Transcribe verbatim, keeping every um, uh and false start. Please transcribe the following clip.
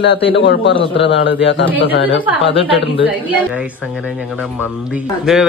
ഇല്ലാത്തതിന്റെ കുഴപ്പമായിരുന്നു ഇത്ര നാള്. ഇത് ആ കറുത്ത സാധനം അപ്പൊ അത് ഇട്ടിട്ടുണ്ട്. ഗൈസ്, അങ്ങനെ ഞങ്ങളുടെ മന്തി. ഇത്.